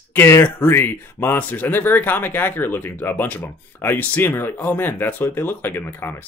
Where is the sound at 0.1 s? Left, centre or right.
Left.